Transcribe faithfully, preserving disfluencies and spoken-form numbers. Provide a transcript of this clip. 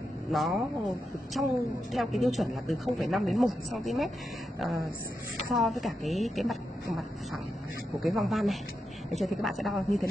Nó trong theo cái tiêu chuẩn là từ không phẩy năm đến một xăng ti mét uh, so với cả cái cái mặt mặt phẳng của cái vòng van này. Được chưa? Thì các bạn sẽ đo như thế.